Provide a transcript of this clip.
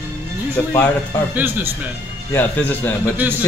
Usually the fire department? Businessmen. Yeah, businessman. But did you say